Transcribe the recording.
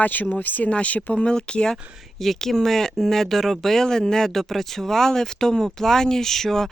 Бачимо всі наші помилки, які ми не доробили, не допрацювали в тому плані, що